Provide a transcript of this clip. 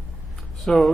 So